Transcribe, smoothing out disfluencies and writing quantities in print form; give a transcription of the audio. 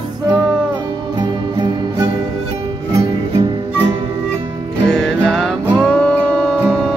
El amor.